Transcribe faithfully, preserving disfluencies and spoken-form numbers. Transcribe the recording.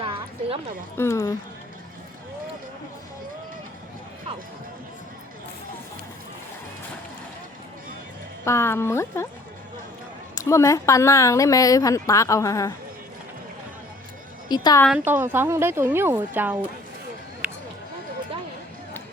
เสื่อมแล้วบ่ อืม ปลาเมดนะ บ่แม่ปลานางได้ไหมเอ้ยพันตากเอาฮะฮะ อีตาลตอนเช้าห้องได้ตัวโย่เจ้า ได้.